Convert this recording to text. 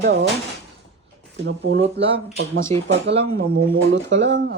Oh. Pinupulot lang. Pag masipag ka lang, mamumulot ka lang.